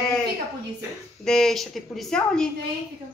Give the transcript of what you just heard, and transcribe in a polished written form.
Fica a polícia. Deixa, tem policial ali. Tem, fica.